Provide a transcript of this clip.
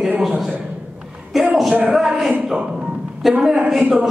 Queremos hacer? Queremos cerrar esto, de manera que esto no